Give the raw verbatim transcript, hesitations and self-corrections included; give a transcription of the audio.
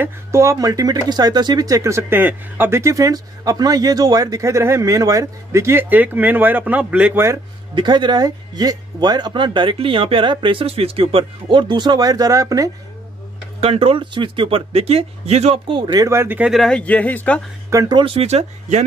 तो आप मल्टीमीटर की सहायता से भी चेक कर सकते हैं। अब देखिए फ्रेंड्स, अपना ये जो वायर दिखाई दे रहा है मेन वायर, देखिए एक मेन वायर अपना ब्लैक वायर दिखाई दे रहा है, ये वायर अपना डायरेक्टली यहाँ पे आ रहा है प्रेशर स्विच के ऊपर और दूसरा वायर जा रहा है अपने कंट्रोल स्विच के ऊपर। देखिए ये जो आपको रेड वायर दिखाई दे रहा है ये है इसका कंट्रोल स्विच, यानी।